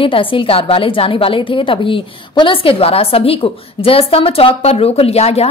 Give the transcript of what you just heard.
तहसील कार्यालय जाने वाले थे, तभी पुलिस के द्वारा सभी को जयस्तंभ चौक पर रोक लिया गया।